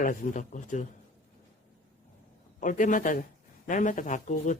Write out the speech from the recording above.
잘라준다고, 저. 올 때마다, 날마다 바꾸고.